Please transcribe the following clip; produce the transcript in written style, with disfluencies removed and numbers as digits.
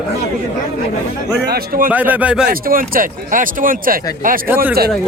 ভাই, ভাই, ভাই, ভাই। 850, 850, 850।